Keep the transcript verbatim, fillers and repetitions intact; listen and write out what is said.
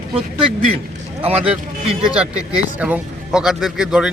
প্রত্যেক দিন আমাদের তিনটে চারটে কেস এবং হকারদেরকে ধরে।